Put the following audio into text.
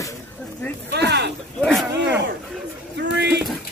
5, 4, 3.